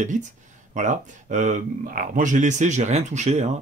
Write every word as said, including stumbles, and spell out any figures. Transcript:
Voilà. Euh, alors moi j'ai laissé, j'ai rien touché, hein.